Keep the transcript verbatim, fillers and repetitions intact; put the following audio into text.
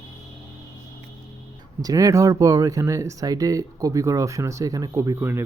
Generate হওয়ার পর এখানে সাইডে কপি করার অপশন আছে, এখানে কপি করে নেবেন।